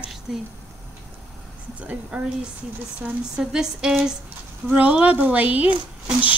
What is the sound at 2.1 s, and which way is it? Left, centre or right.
Speech, centre.